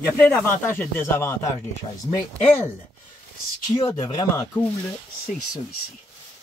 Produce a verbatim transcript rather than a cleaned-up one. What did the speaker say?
Il y a plein d'avantages et de désavantages des chaises, mais elle, ce qu'il y a de vraiment cool, c'est ça ici.